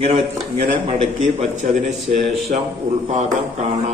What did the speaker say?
ഇങ്ങനെ മടക്കി വച്ചതിന് ശേഷം ഉൾഭാഗം കാണാ.